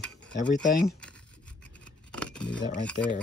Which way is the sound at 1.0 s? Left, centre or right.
Centre.